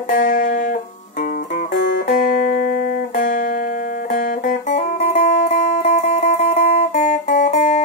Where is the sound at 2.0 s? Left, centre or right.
Left.